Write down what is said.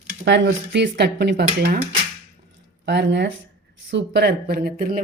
பாருங்கள், ஒரு piece cut பண்ணி பார்க்கலாம். பாருங்கள், சூப்பராக இருக்குது பாருங்கள்.